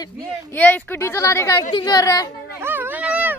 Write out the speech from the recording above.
ये स्कूटी चलाने का एक्टिंग कर रहा है।